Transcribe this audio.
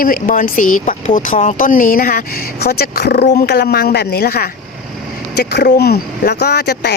บอนสีกวักโพทองต้นนี้นะคะเขาจะคลุมกระมังแบบนี้แหละค่ะ จะคลุมแล้วก็จะแต